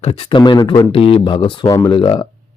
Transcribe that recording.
ఖచ్చితమైనటువంటి భాగస్వాములుగా.